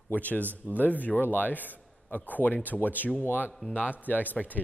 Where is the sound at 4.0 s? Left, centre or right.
Left.